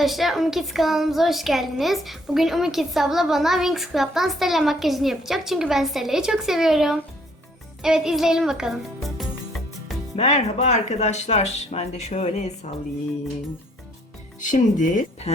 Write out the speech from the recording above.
Arkadaşlar, Umi Kids kanalımıza hoş geldiniz. Bugün Umi Kids abla bana Winx Club'dan Stella makyajını yapacak. Çünkü ben Stella'yı çok seviyorum. Evet, izleyelim bakalım. Merhaba arkadaşlar. Ben de şöyle el sallayayım. Şimdi.